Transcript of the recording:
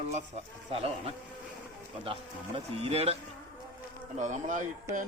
ഉള്ള സ്ഥലമാണ്. അപ്പം ദാ നമ്മുടെ ചീരയുടെ കണ്ടോ, നമ്മളാ ഇട്ട.